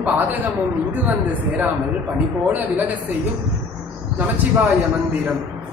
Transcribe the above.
பாதகமும் இங்கு வந்து சேராமல் பனி போல விலக செய்யும் நமச்சிவாய மந்திரம்.